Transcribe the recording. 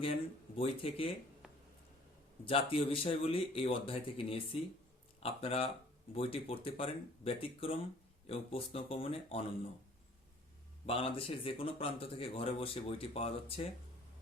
জ্ঞান বই থেকে জাতীয় বিষয়গুলি এই অধ্যায় থেকে নিয়েছি। আপনারা বইটি পড়তে পারেন, ব্যতিক্রম এবং প্রশ্ন কমনে অনন্য। বাংলাদেশের যে কোনো প্রান্ত থেকে ঘরে বসে বইটি পাওয়া যাচ্ছে।